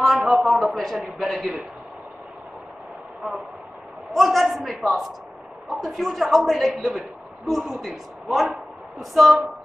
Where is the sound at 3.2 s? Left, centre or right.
Centre.